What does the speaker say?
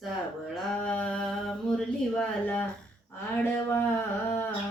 सावळा मुरलीवाला आडवा.